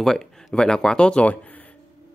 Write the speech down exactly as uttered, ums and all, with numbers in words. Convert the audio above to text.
Vậy vậy là quá tốt rồi.